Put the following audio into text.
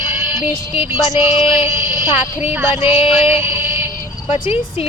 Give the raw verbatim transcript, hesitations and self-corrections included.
Biscuit બને, ભાખરી બને, પછી.